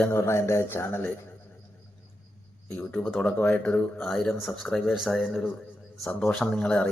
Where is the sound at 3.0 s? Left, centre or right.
Left.